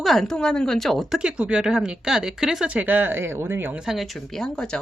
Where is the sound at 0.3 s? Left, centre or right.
Centre.